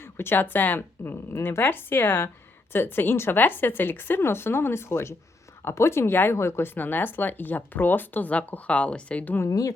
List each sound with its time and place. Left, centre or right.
0.0 s speech: left
9.5 s speech: left